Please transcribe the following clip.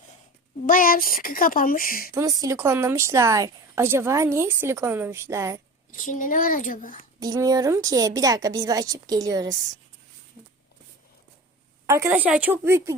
Bayağı bir sıkı kapanmış. Bunu silikonlamışlar. Acaba niye silikonlamışlar? İçinde ne var acaba? Bilmiyorum ki. Bir dakika, biz bir açıp geliyoruz. Arkadaşlar, çok büyük bir